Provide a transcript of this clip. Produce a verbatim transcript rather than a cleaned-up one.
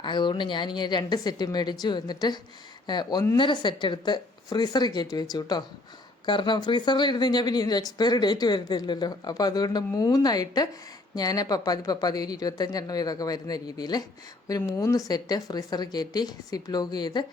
അതുകൊണ്ട് ഞാനിങ്ങനെ രണ്ട് സെറ്റ് മേടിച്ചു. എന്നിട്ട് ഒന്നര സെറ്റ് എടുത്ത് ഫ്രീസറിൽ കയറ്റി വെച്ചു കേട്ടോ. കാരണം ഫ്രീസറിൽ ഇരുന്ന് കഴിഞ്ഞാൽ പിന്നെ ഇതിന്റെ എക്സ്പയറി ഡേറ്റ് വരുന്നില്ലല്ലോ. അപ്പോൾ അതുകൊണ്ട് മൂന്നായിട്ട് ഞാൻ പപ്പാതി പപ്പാതി ഒരു ഇരുപത്തഞ്ചെണ്ണം ഇതൊക്കെ വരുന്ന രീതിയിൽ ഒരു മൂന്ന് സെറ്റ് ഫ്രീസറിൽ കയറ്റി സിപ്പ് ലോക്ക് ചെയ്ത്.